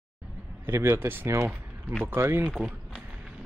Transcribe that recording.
Ребята, снял боковинку.